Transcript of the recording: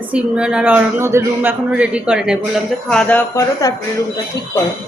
সিমরান আর অরণ্য ওদের রুম এখনো রেডি করে নাই, বললাম যে খাওয়া দাওয়া করো তারপরে রুমটা ঠিক করো।